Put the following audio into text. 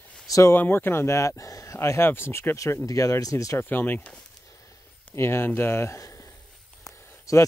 So I'm working on that. I have some scripts written together. I just need to start filming. And so that's